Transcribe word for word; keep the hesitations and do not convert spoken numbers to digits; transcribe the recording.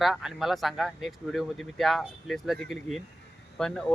आणि मला सांगा, नेक्स्ट व्हिडिओमध्ये मी त्या प्लेसला देखील घेईन. पण.